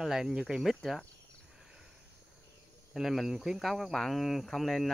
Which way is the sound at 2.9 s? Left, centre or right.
Centre.